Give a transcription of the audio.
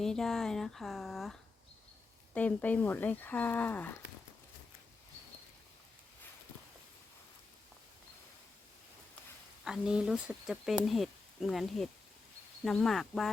ไม่ได้นะคะ เต็มไปหมดเลยค่ะ อันนี้รู้สึกจะเป็นเห็ดเหมือนเห็ด น้ำหมากบ้าน